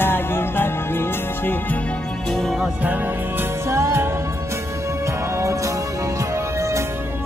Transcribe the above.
現不遠處，見我想你將我盡。